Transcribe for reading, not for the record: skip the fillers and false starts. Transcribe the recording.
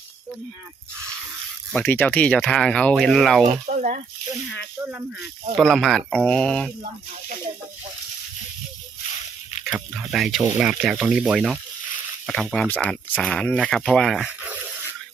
ต้นหาด บางทีเจ้าที่เจ้าทางเขาเห็นเรา ต้นละต้นหาดต้นลำหาด ต้นลำหาดอ๋อ ครับได้โชคลาภจากตรงนี้บ่อยเนาะมาทำความสะอาดศาลนะครับ เพราะว่า